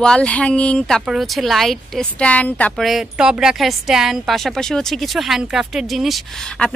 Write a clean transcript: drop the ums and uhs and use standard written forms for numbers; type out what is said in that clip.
Wall hanging, তারপরে হচ্ছে light stand, তারপরে টব রাখার স্ট্যান্ড, পাশাপাশি হচ্ছে কিছু হ্যান্ডক্রাফটের জিনিস।